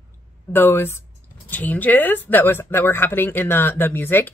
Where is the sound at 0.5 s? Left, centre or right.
Left.